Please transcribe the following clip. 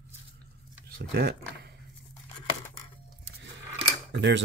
Just like that. And there's